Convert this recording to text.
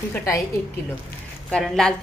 तिखट आहे 1 किलो, कारण लाल.